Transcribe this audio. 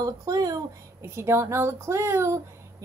The clue. If you don't know the clue,